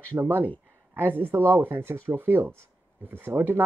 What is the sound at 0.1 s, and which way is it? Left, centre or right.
Speech, right.